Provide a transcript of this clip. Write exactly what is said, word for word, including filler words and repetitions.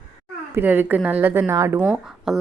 பிறருக்கு நல்லதை நாடுவோம்.